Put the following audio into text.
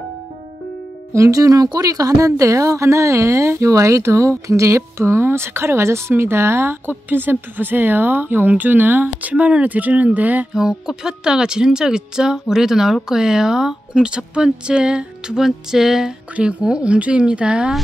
옹주는 꼬리가 하나인데요. 하나에 이 아이도 굉장히 예쁜 색깔을 가졌습니다. 꽃핀 샘플 보세요. 이 옹주는 7만원에 드리는데 요 꽃 폈다가 지는 적 있죠? 올해도 나올 거예요. 공주 첫 번째, 두 번째, 그리고 옹주입니다.